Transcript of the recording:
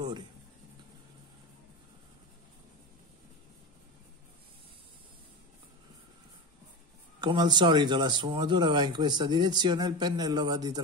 Come al solito la sfumatura va in questa direzione e il pennello va di